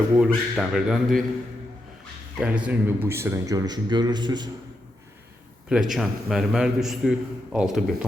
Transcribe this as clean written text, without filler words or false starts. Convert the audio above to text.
Qoyulub, dəmirdəndir. Dəhlizin ümumi bu hissədən görünüşünü görürsünüz. Pilləkən mərmərdir üstü, altı beton.